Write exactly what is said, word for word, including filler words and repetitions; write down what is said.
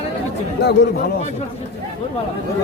না, গরু ভালো আছে।